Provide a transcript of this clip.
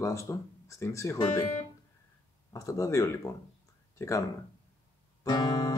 Του στην C χορδή. Αυτά τα δύο λοιπόν. Και κάνουμε.